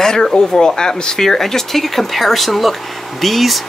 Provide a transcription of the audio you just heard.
Better overall atmosphere, and just take a comparison look. These